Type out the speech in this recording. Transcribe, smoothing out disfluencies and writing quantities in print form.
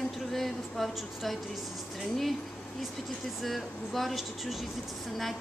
Центрове в повече от 130 страни. Изпитите за говорещи чужди езици са най-